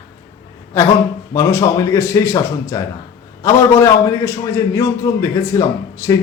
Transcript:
এখন মানুষ আওয়ামী লীগের সেই শাসন চায় না। আবার বলে আওয়ামী লীগের সময় যে নিয়ন্ত্রণ দেখেছিলাম সেই